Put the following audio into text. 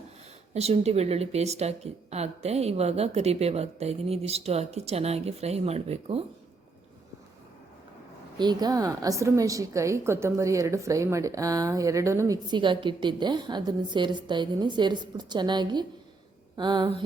ಶುಂಠಿ ಬೆಳ್ಳುಳ್ಳಿ ಪೇಸ್ಟ್ ಹಾಕ್ತೆ. ಇವಾಗ ಕರಿಬೇವು ಹಾಕ್ತಾಯಿದ್ದೀನಿ. ಇದಿಷ್ಟು ಹಾಕಿ ಚೆನ್ನಾಗಿ ಫ್ರೈ ಮಾಡಬೇಕು. ಈಗ ಹಸಿರು ಮೆಣಸಿನ್ಕಾಯಿ, ಕೊತ್ತಂಬರಿ ಎರಡು ಫ್ರೈ ಮಾಡಿ, ಎರಡೂ ಮಿಕ್ಸಿಗೆ ಹಾಕಿಟ್ಟಿದ್ದೆ, ಅದನ್ನು ಸೇರಿಸ್ತಾ ಇದ್ದೀನಿ. ಸೇರಿಸ್ಬಿಟ್ಟು ಚೆನ್ನಾಗಿ.